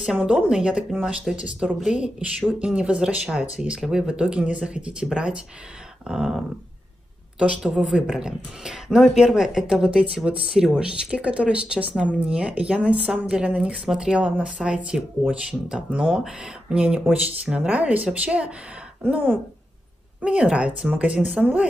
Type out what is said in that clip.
Всем удобно. Я так понимаю, что эти 100 рублей еще и не возвращаются, если вы в итоге не захотите брать то, что вы выбрали. Ну и первое, это вот эти вот сережечки, которые сейчас на мне. Я на самом деле на них смотрела на сайте очень давно. Мне они очень сильно нравились. Вообще, ну, мне нравится магазин Sunlight.